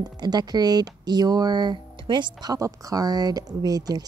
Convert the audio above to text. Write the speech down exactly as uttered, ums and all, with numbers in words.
Decorate your twist pop-up card with your